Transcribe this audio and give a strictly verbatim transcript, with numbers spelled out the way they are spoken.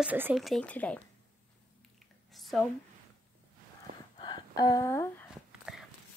It's the same thing today. So, uh.